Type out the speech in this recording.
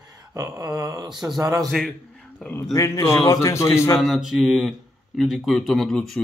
Se zarazi biljni, životinjski svet. Za to ima, znači, ljudi koji o tom odlučuju.